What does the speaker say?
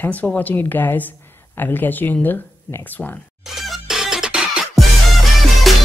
Thanks for watching it guys. I will catch you in the next one.